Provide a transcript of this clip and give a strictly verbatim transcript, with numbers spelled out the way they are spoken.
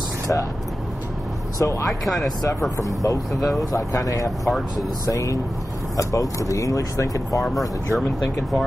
Tough. So I kind of suffer from both of those. I kind of have parts of the same of both of the English thinking farmer and the German thinking farmer.